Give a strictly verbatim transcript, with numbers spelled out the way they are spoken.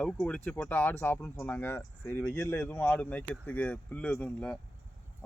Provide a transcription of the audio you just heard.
சவுக்கு ஒடிச்சு போட்டால் ஆடு சாப்பிடுன்னு சொன்னாங்க. சரி, வெயிலில் எதுவும் ஆடு மேய்க்கிறதுக்கு புல்லு எதுவும் இல்லை.